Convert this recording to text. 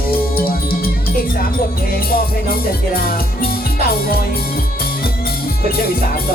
อีกสามบทเพลงมอบให้น้องจันจิราเต่างอย เป็นเที่ยวอีสานต่อ